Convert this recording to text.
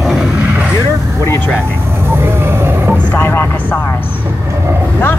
Computer, what are you tracking? Styracosaurus. Not